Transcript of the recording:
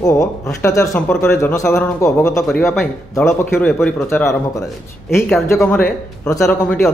ଓ ଭ୍ରଷ୍ଟାଚାର ସମ୍ପର୍କରେ ଜନସାଧାରଣଙ୍କୁ ଅବଗତ କରିବା ପାଇଁ ଦଳ ପକ୍ଷରୁ ଏପରି ପ୍ରଚାର ଆରମ୍ଭ କରାଯାଇଛି। ଏହି କାର୍ଯ୍ୟକ୍ରମରେ ପ୍ରଚାର କମିଟି।